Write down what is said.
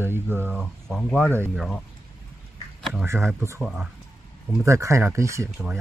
一个黄瓜的苗，长势还不错啊。我们再看一下根系怎么样。